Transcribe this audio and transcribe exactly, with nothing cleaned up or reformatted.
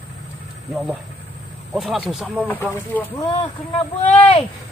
Ya Allah. Kok sangat susah memegang itu? Wah, kena boy.